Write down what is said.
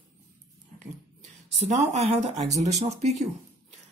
Okay, so now I have the acceleration of PQ.